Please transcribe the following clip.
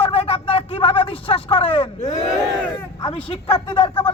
করবে, এটা আপনারা কিভাবে বিশ্বাস করেন? আমি শিক্ষার্থীদেরকে।